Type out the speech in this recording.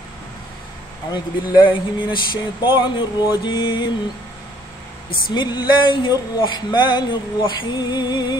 أعوذ بالله من الشيطان الرجيم. بسم الله الرحمن الرحيم.